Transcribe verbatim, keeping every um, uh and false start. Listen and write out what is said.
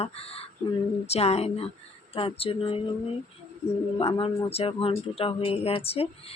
যায় না। তার জন্য আমার মোচার ঘন্টটা হয়ে গেছে।